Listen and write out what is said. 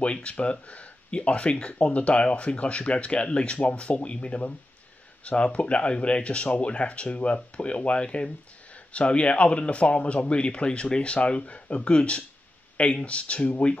Weeks, but I think on the day I think I should be able to get at least 140 minimum. So I put that over there just so I wouldn't have to put it away again. So yeah, other than the farmers, I'm really pleased with this. So a good end to week.